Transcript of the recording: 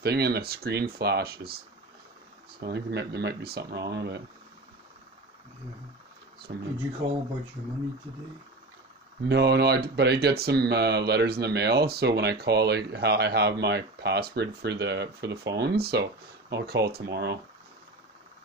Thing and the screen flashes. So I think there might be something wrong with it. Yeah. So Did you call about your money today? No, but I get some letters in the mail. So when I call, like how I have my password for the phone, so I'll call tomorrow.